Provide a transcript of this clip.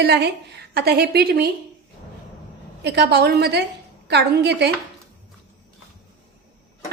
आहे. आता हे पीठ मी एका बाउलमध्ये काढून घेते.